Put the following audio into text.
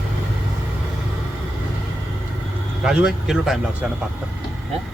રાજુભાઈ, કેટલો ટાઈમ લાગશે આને પાકતા? હે?